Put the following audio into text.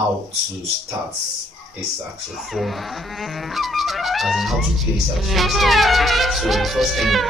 How to start a saxophone, as in how to play saxophone. Sorry. So the first thing you